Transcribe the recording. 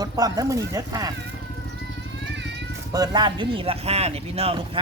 ดพร้อมทั้งมื้อนี้เด้อค่ะ เปิดร้านอยู่นี่ราคาเนี่ยพี่น้องลูกค้า